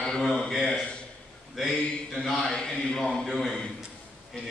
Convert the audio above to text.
Oil and Gas, they deny any wrongdoing in